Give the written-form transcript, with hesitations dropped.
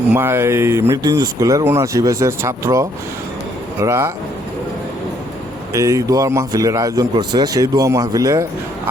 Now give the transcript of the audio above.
এই মৃত্যুঞ্জয় স্কুলের ৭৯ ব্যাচের ছাত্ররা এই দোয়া মাহফিলের আয়োজন করছে। সেই দোয়া মাহফিলে।